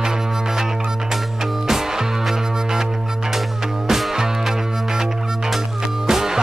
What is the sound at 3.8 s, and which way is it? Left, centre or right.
Music, centre.